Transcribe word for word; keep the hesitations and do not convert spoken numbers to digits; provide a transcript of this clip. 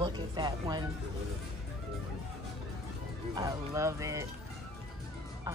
Look at that one. I love it.